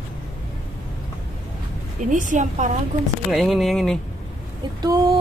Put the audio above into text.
Ini Siam Paragon sih. Enggak, yang ini, yang ini. Itu.